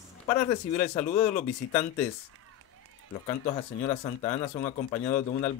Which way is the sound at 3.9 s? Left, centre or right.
Centre.